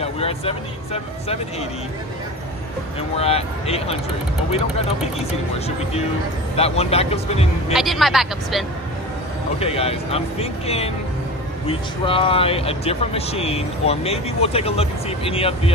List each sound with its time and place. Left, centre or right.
0.0 s speech: centre
3.2 s speech: centre
6.5 s speech: centre
7.7 s speech: centre
9.6 s speech: centre